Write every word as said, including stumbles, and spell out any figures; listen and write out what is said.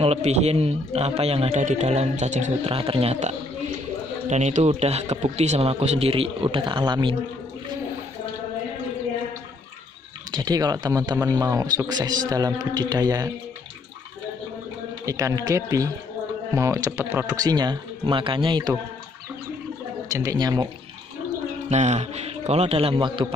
Ngelebihin apa yang ada di dalam cacing sutra ternyata. Dan itu udah kebukti sama aku sendiri, udah tak alamin. Jadi kalau teman-teman mau sukses dalam budidaya ikan guppy, mau cepat produksinya, makanya itu jentik nyamuk. Nah, kalau dalam waktu